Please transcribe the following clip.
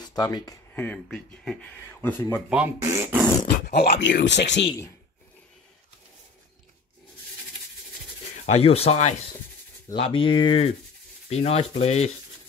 Stomach big. Want to see my bum? I love you, sexy. Are your size? Love you. Be nice, please.